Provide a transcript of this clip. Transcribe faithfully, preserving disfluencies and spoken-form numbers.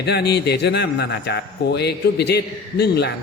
สถานีเทศนามนานาชาติโกเอกจุดพิเศษหนึ่งล้าน